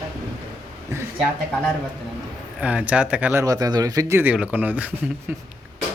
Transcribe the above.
ಚಾತ colour ಬರ್ತದೆ. ಚಾತ colour ಬರ್ತದೆ, fridge ಇರ್ತೀವಲ್ಲ ಕೊನೋದು.